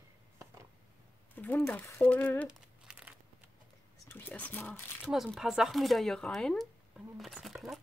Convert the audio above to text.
Wundervoll. Jetzt tue ich erstmal, tu mal so ein paar Sachen wieder hier rein. Ein bisschen Platz.